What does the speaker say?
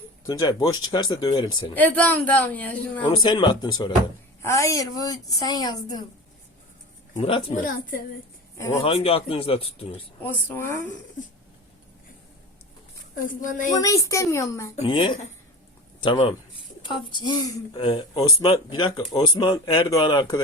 Tuncay boş çıkarsa döverim seni. E tamam ya şunu al. Onu sen mi attın sonradan? Hayır, bu sen yazdın. Murat mı? Murat, evet. O hangi aklınızda tuttunuz? Osman. Osman'a Bunu istemiyorum ben. Niye? Tamam. PUBG. Osman, bir dakika. Osman Erdoğan arkadaş.